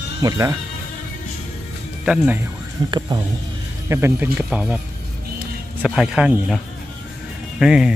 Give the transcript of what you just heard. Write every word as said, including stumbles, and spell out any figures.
หมดแล้ว ด้านไหนกระเป๋าเนี่ยเป็นเป็นกระเป๋าแบบ สะพายข้างอย่างนี้เนาะ นี่